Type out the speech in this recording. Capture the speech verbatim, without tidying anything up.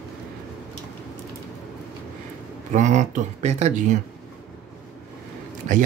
Pronto, apertadinho. Aí.